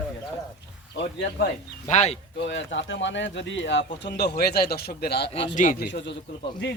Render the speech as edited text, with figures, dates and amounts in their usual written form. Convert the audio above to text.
ও রিয়াদ ভাই, ভাই। তো যাতে মানে যদি পছন্দ হয়ে যায় দর্শকদের, জি। যোগাযোগ করে পাবে। জি।